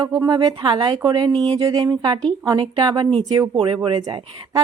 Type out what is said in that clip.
এরকমভাবে থালায় করে নিয়ে যদি আমি কাটি, অনেকটা আবার নিচেও পড়ে পড়ে যায়।